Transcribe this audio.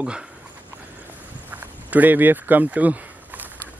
Today we have come to